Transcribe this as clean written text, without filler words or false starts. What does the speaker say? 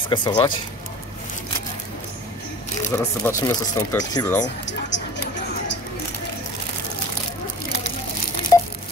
Skasować. Zaraz zobaczymy, co z tą tortillą.